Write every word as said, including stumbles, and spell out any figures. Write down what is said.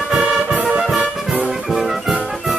(no speech)